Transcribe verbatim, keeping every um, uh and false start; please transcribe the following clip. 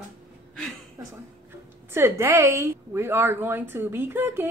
That's fine. Today, we are going to be cooking.